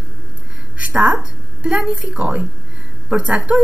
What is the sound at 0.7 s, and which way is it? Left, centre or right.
A woman's voice, centre.